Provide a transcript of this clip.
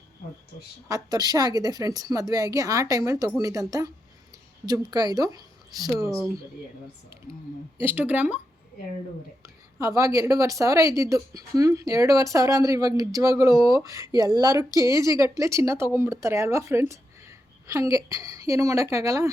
10 ವರ್ಷ. 10 ವರ್ಷ ಆಗಿದೆ ಫ್ರೆಂಡ್ಸ್ ಮದುವೆ ಆಗಿ. ಆ ಟೈಮಲ್ಲಿ ತೊಗೊಂಡಿದ್ದಂಥ ಜುಮ್ಕ ಇದು. ಸೊ ಬರೀ 2,500. ಎಷ್ಟು ಗ್ರಾಮ? 2.5. ಅವಾಗ 2,500 ಇದ್ದಿದ್ದು. 2,500 ಅಂದರೆ ಇವಾಗ ನಿಜವಾಗ್ಲೂ ಎಲ್ಲರೂ ಕೆಜಿಗಟ್ಟಲೆ ಚಿನ್ನ ತೊಗೊಂಬಿಡ್ತಾರೆ ಅಲ್ವಾ ಫ್ರೆಂಡ್ಸ್? ಹಾಗೆ ಏನೂ ಮಾಡೋಕ್ಕಾಗಲ್ಲ.